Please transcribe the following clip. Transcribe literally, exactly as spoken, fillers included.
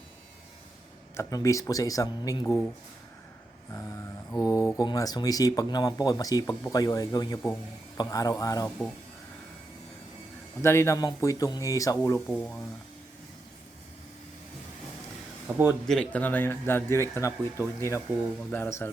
Tatlong beses po sa isang linggo. Uh, o kung sumisipag naman po kayo, masipag po kayo, ay gawin nyo pong pang araw-araw po. Madali naman po itong isaulo po. Uh, Apo, direkta na, na, direkta na po ito, hindi na po magdarasal.